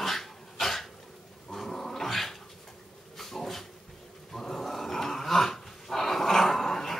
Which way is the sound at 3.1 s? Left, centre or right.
Centre.